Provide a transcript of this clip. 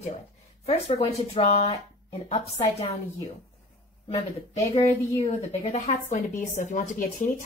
Do it. First, we're going to draw an upside down U. Remember, the bigger the U, the bigger the hat's going to be. So if you want to be a teeny